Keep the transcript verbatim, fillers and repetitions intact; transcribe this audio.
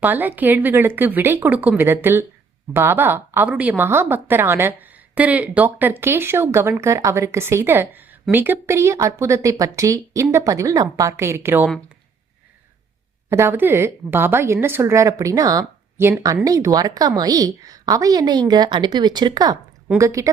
பல கேள்விகளுக்கு விடை கொடுக்கும் விதத்தில் பாபா அவருடைய மகா பக்தரான திரு டாக்டர் கேஷவ் கவன்கர் அவருக்கு செய்த மிகப்பெரிய அற்புதத்தை பற்றி இந்த பதிவில் நாம் பார்க்க இருக்கிறோம். அதாவது பாபா என்ன சொல்றார் அப்படின்னா, என் அன்னை துவாரகாமாயி அவ என்னை இங்க அனுப்பி வச்சிருக்கா, உங்ககிட்ட.